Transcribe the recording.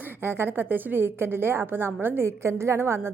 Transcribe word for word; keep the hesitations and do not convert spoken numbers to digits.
കാരണം പ്രത്യേകിച്ച് വീക്കെൻഡിൽ. അപ്പോൾ നമ്മളും വീക്കെൻഡിലാണ് വന്നത്.